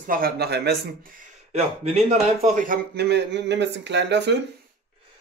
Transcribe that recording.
Nachher messen. Ja, wir nehmen dann einfach, ich nehme jetzt einen kleinen Löffel.